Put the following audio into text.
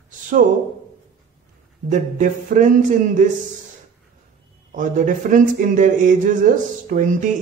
So the difference in this, or the difference in their ages, is 20